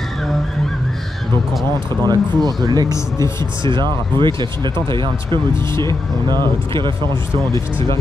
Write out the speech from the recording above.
Donc on rentre dans la cour de l'ex-défi de César. Vous voyez que la file d'attente a été un petit peu modifiée. On a toutes les références justement au défi de César.